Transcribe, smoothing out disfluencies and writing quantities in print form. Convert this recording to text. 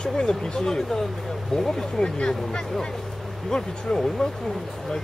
비추고 있는 빛이 뭐가 비추는지 이거 모르겠어요. 이걸 비추려면 얼마나 큰.